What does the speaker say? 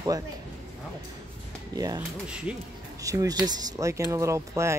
Quick. Wow. Yeah. Who is she? She was just like in a little play.